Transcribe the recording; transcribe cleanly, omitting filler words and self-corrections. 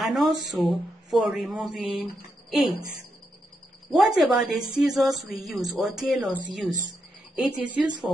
And also for removing it. What about the scissors we use or tailors use? It is used for